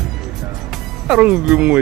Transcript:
Arugo mo.